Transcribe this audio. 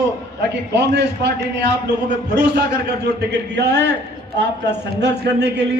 ताकि कांग्रेस पार्टी ने आप लोगों में भरोसा कर कर जो टिकट दिया है आपका संघर्ष करने के लिए।